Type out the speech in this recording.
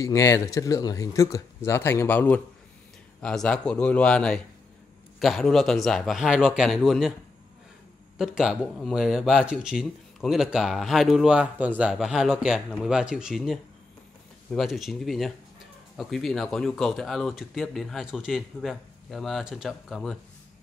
Nghe rồi, chất lượng rồi, hình thức rồi, giá thành em báo luôn. Giá của đôi loa này, cả đôi loa toàn giải và hai loa kèn này luôn nhé. Tất cả bộ 13,9 triệu, có nghĩa là cả hai đôi loa toàn giải và hai loa kèn là 13,9 triệu nhé. 13,9 triệu quý vị nhé. Quý vị nào có nhu cầu thì alo trực tiếp đến hai số trên giúp em. Em trân trọng cảm ơn.